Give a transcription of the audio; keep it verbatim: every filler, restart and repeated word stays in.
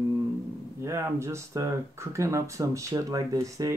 Yeah, I'm just uh, cooking up some shit like they say.